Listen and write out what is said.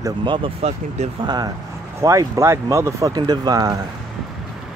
The motherfucking divine. White, black motherfucking divine.